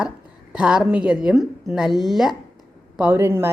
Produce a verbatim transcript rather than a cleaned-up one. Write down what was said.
ധാർമ്മികരും നല്ല പൗരന്മാർ.